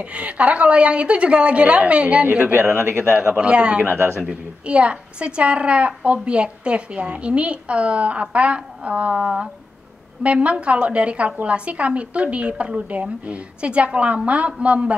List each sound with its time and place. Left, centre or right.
0.0 s a woman's voice: right
2.5 s speech: right
3.3 s a woman's voice: right
3.8 s speech: right
4.2 s a woman's voice: right